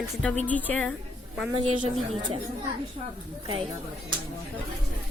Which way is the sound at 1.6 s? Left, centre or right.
Right.